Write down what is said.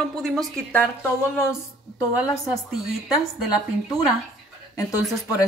No pudimos quitar todas las astillitas de la pintura. Entonces por